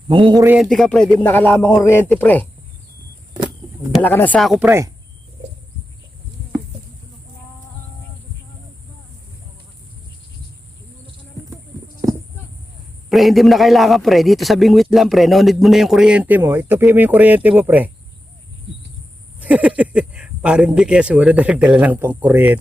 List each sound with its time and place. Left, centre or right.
0.3 s a man's voice: centre
0.5 s a man's voice: centre
3.9 s a man's voice: centre
13.1 s a man's voice: centre
19.4 s a man's voice: centre